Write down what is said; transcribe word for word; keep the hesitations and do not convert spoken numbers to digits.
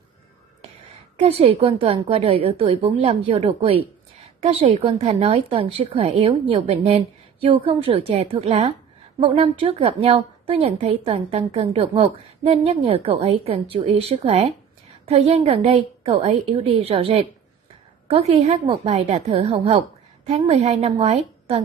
Ca sĩ Quang Toàn qua đời ở tuổi bốn mươi lăm do đột quỵ. Ca sĩ Quang Thành nói Toàn sức khỏe yếu, nhiều bệnh nền, dù không rượu chè thuốc lá. Một năm trước gặp nhau, tôi nhận thấy Toàn tăng cân đột ngột nên nhắc nhở cậu ấy cần chú ý sức khỏe. Thời gian gần đây, cậu ấy yếu đi rõ rệt. Có khi hát một bài đã thở hồng hộc. Tháng mười hai năm ngoái, Toàn